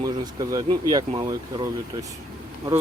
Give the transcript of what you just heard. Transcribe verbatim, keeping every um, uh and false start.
Можна сказати. Ну, як малою кров'ю, то есть.